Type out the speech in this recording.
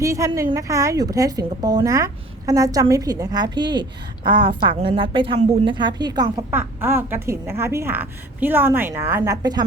พี่ท่านหนึ่งนะคะ อยู่ประเทศสิงคโปร์นะถ้านัดจำไม่ผิดนะคะ พี่ ฝากเงินนัดไปทำบุญนะคะ พี่กองพระปะกฐินนะคะ พี่ค่ะพี่รอหน่อยนะ นัดไปทำ